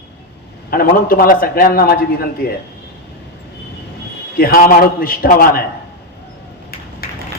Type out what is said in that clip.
आणि म्हणून तुम्हाला सगळ्यांना माझी विनंती आहे की हा माणूस निष्ठावान आहे.